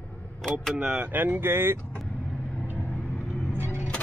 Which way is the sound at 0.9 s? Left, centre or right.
Right.